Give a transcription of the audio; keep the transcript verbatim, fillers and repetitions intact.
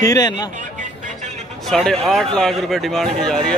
खीरे हैं ना, साढ़े आठ लाख रुपए डिमांड की जा रही है।